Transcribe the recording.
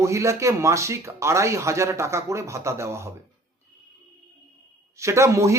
মহিলাকে মাসিক 2500 টাকা করে ভাতা দেওয়া হবে। সেটা মহিলা।